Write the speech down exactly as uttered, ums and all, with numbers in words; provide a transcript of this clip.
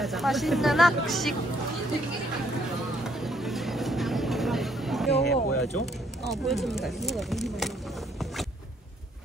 맛있는 학식. 네, 보여줘? 어, 보여주면 돼.